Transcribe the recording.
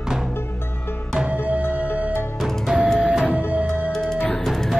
(no speech)